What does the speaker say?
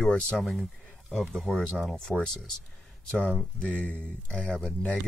Our summing of the horizontal forces. So I have a negative.